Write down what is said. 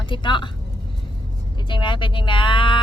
อาทิตย์เนาะ เป็นจังไดเป็นจังได